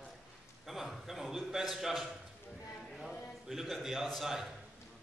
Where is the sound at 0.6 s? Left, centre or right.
Centre.